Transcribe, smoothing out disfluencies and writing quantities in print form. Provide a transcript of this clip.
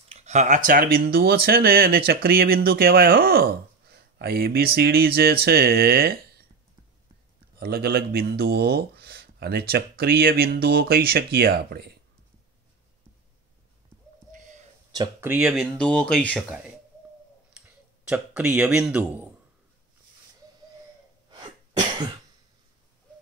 હા, આ ચાર બિંદુઓ છે ને, એને ચક્રીય બિંદુ કહેવાય. હો, આ ABCD જે છે, અલગ અલગ બિંદુઓ, અને ચક્રીય બિંદુઓ કહી શકીએ આપણે. ચક્રીય બિંદુઓ કહી શકાય, ચક્રીય બિંદુઓ.